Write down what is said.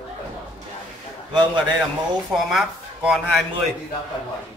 Vâng, và đây là mẫu format con 20.